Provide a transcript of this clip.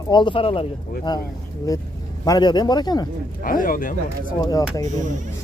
Oldi faralarga. Ha, LED. Mana bu yoqda ham bor ekan. Ha, u yoqda ham bor. O yoqdagida ham.